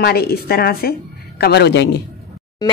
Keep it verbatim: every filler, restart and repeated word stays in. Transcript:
हमारे इस तरह से कवर हो जाएंगे।